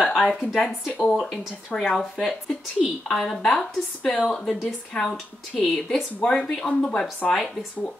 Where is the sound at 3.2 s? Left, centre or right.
Centre.